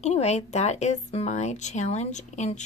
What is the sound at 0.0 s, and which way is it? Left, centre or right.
Speech, left.